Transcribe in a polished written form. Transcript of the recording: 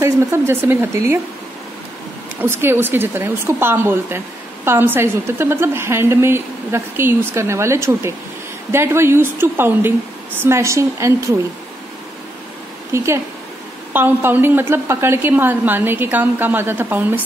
Size मतलब जैसे मेरी हथेली है उसके जितने, उसको पाम बोलते हैं, पाम साइज होते थे, मतलब हैंड में रख के यूज करने वाले छोटे। That were used to pounding, smashing and throwing. ठीक है, पाउंडिंग मतलब पकड़ के मारने के काम आता था पाउंड में।